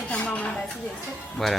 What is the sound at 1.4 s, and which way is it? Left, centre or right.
Speech, centre.